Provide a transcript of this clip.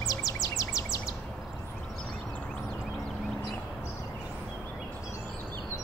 (no speech)